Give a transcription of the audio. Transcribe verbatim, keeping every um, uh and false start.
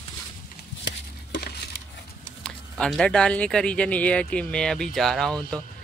अंदर डालने का रीज़न ये है कि मैं अभी जा रहा हूँ तो।